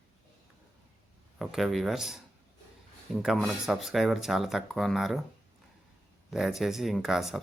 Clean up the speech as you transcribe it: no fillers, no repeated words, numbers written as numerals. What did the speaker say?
Okay viewers, ఇంకా మనకు subscriber చాలా తక్కువ ఉన్నారు. దయచేసి ఇంకా.